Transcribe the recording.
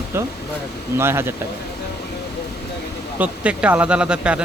তো 9000 টাকা। প্রত্যেকটা আলাদা আলাদা প্যাটার্ন।